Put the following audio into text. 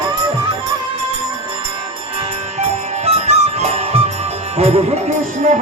Hare Krishna.